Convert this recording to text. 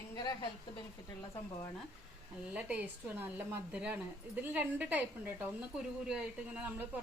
ഭയങ്കര health benefit ഉള്ള സംഭവമാണ്. നല്ല ടേസ്റ്റുമാണ്, നല്ല മധുരമാണ്. ഇതിൽ രണ്ട് ടൈപ്പ് ഉണ്ട് കേട്ടോ. ഒന്ന് കുരു കുരുവായിട്ട് ഇങ്ങനെ നമ്മൾ